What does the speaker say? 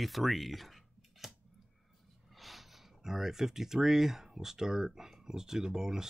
All right, 53. We'll start. Let's do the bonus.